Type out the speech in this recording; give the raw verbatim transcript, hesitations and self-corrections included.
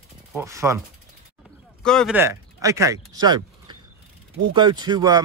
What fun. Go over there. Okay, so we'll go to... Um,